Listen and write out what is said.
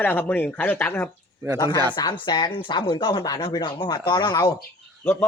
แล้วครับมื้อนี้ขายรถตักนะครับ เรื่อง ราคา ธงชาติ 339,000 บาทนะพี่น้องมาหอดต่อรองเอารถบ่